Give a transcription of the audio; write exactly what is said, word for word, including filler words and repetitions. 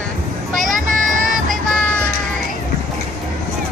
ไปแล้วนะ บ๊ายบาย